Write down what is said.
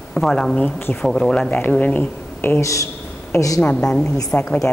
Valami ki fog róla derülni, és ebben hiszek, vagy.